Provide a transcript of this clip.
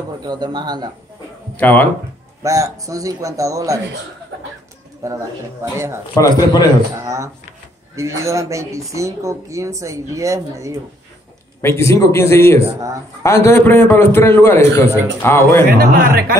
Porque los demás andan. Cabal. Vaya, son $50 para las tres parejas. Para las tres parejas. Ajá. Dividido en 25, 15 y 10, me dijo. 25, 15 y 10. Ajá. Ah, entonces premio para los tres lugares, entonces. Ah, bueno.